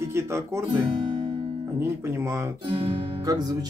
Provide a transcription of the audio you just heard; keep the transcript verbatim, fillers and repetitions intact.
Какие-то аккорды они не понимают. Как звучит.